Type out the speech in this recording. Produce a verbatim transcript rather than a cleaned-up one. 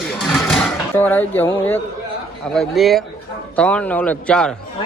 સવાર આવી ગયા. હું એક, આ ભાઈ બે, ત્રણ ને ઓલે ચાર.